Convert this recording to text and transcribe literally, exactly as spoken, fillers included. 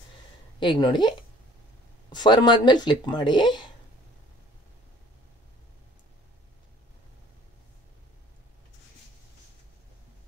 ಈಗ ನೋಡಿ, ಫರ್ಮ್ ಆದಮೇಲೆ ಫ್ಲಿಪ್ ಮಾಡಿ.